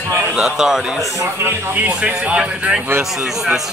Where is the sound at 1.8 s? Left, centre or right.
Right.